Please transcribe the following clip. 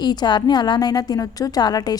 ఈ చారుని అలానైనా తినొచ్చు, చాలా టేస్ట్.